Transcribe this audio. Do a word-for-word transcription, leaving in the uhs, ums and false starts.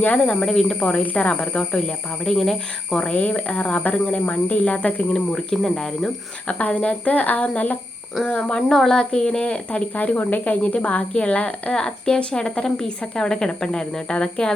ഞാൻ നമ്മുടെ വീടിന്റെ പുറകിലത്തെ റബ്ബർ തോട്ടമില്ലേ, അപ്പോൾ അവിടെ ഇങ്ങനെ കുറേ റബ്ബർ ഇങ്ങനെ മണ്ടയില്ലാത്തൊക്കെ ഇങ്ങനെ മുറിക്കുന്നുണ്ടായിരുന്നു. അപ്പോൾ അതിനകത്ത് നല്ല വണ്ണമുള്ളതൊക്കെ ഇങ്ങനെ തടിക്കാർ കൊണ്ടുപോയി കഴിഞ്ഞിട്ട് ബാക്കിയുള്ള അത്യാവശ്യം ഇടത്തരം പീസൊക്കെ അവിടെ കിടപ്പുണ്ടായിരുന്നു കേട്ടോ. അതൊക്കെ.